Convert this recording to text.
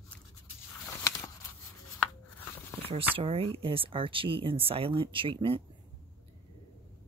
The first story is Archie in Silent Treatment.